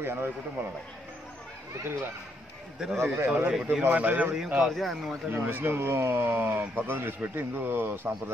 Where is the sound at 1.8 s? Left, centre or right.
Right.